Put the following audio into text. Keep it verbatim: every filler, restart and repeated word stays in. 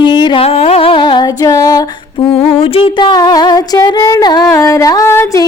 ರಾಜ ಪೂಜಿತಾ ಚರಣ ರಾಜ.